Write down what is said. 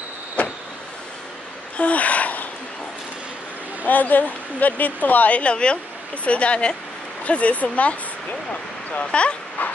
گڈی دھوا ہی لویو کسے جانے، because it's a mess. Huh?